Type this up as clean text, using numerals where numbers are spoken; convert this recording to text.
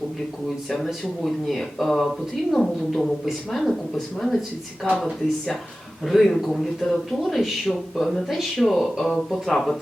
Публікуються на сьогодні. Потрібно молодому письменнику, письменниці цікавитися ринком літератури, щоб не те, що потрапити.